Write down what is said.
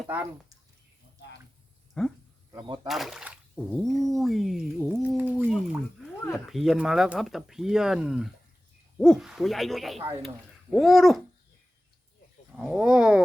ตัน ฮะ ปลาหมอตัน อุ้ยอุ้ยตะเพียนมาแล้วครับตะเพียนอู้ตัวใหญ่ตัวใหญ่ ไข่หน่อย โอ้ดูโอ้